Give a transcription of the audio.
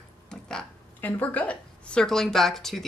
Like that. And we're good. Circling back to the